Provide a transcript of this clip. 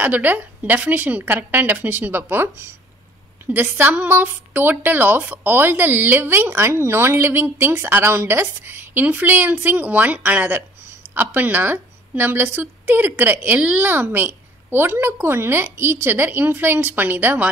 அதோட டெஃபினிஷன், கரெக்டான டெஃபினிஷன் பார்ப்போம். The sum of total of all the living and non-living things around us influencing one another. அப்படின்னா நம்மளை சுற்றி இருக்கிற எல்லாமே ஒன்றுக்கு ஒன்று each other influence பண்ணி தான்.